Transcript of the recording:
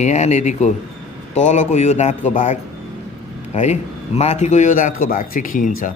यहाँनिरको तलको यो दाँतको भाग है, माथिको यो दाँतको भाग चाहिँ खिइन्छ।